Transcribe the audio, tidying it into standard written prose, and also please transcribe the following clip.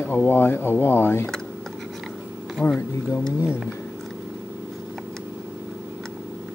Oh why, oh why aren't you going in?